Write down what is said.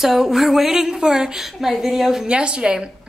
So we're waiting for my video from yesterday.